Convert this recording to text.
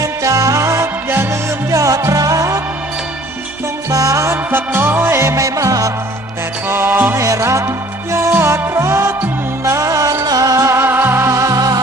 นจากอย่าลืมยอดรัก สงสารสักน้อยไม่มาก แต่ขอให้รักยอดรักนาน